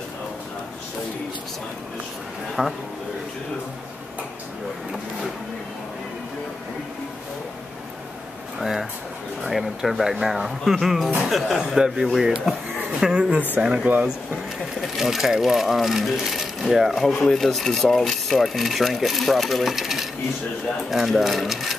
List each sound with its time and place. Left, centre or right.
2.6 s speech: centre
8.5 s a sound: centre
9.4 s speech: centre
11.8 s speech: centre
13.9 s speech: right
14.8 s speech: centre